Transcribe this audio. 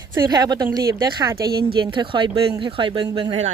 ซื้อแพะบ่ต้องรีบเด้อค่ะใจเย็นๆค่อยๆเบิ่งค่อยๆเบิ่งเบิ่งหลายๆ